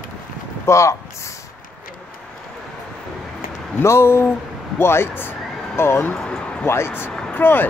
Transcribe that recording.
But no white on white crime.